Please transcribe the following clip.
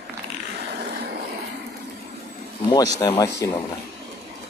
Мощная махина, бля.